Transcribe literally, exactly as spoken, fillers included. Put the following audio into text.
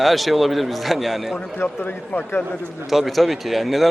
Her şey olabilir bizden yani. Olimpiyatlara gitme hakkı elde edebiliriz. Tabii tabii ki. Yani neden